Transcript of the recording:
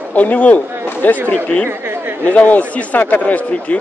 Au niveau des structures, nous avons 680 structures.